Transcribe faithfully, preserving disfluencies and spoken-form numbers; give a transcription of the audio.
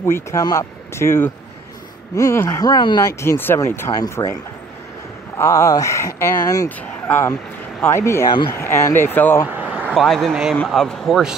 We come up to mm, around nineteen seventy time frame. Uh, and um, I B M and a fellow by the name of Horst